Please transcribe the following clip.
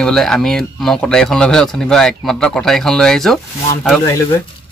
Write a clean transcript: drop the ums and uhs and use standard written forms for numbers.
বোলে আমি মই কটাৰীখন লৈ পেলাই অথনিৰ পৰা একমাত্ৰ কটাৰীখন লৈ আহিছোঁ। আৰু লৈ আহিলোগৈ।